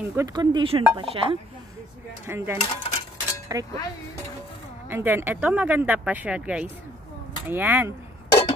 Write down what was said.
In good condition pa siya. And then, ito maganda pa siya, guys. Ayan.